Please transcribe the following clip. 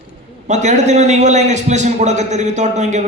ಮತ್ತೆ 2 ತಿಂಗಳು ನೀವೆಲ್ಲ ಹೆಂಗೆ ಎಕ್ಸ್ಪ್ಲನೇಷನ್ ಕೊಡಕತ್ತೀರಿ ವಿತೌಟ್ ನೋಯಿಂಗ್?